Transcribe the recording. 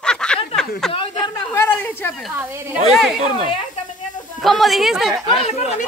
Voy a quedarme afuera, dije Chepe. A ver, Hoy es su turno. ¿Cómo dijiste?